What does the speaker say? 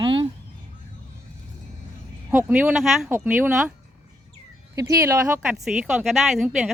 6 นิ้วนะคะ6 นิ้วเนาะ พี่ๆรอให้เขากัดสีก่อนก็ได้ถึงเปลี่ยน